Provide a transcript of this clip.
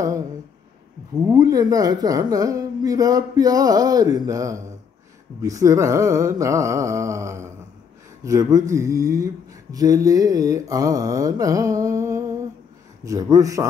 भूल ना जाना मेरा प्यार ना बिसराना, जब दीप जले आना, जब।